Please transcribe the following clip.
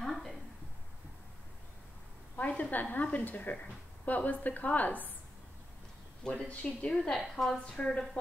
Happen? Why did that happen to her? What was the cause? What did she do that caused her to fall?